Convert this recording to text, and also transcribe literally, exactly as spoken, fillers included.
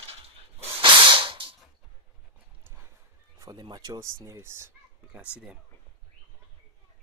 For the mature snails, you can see them.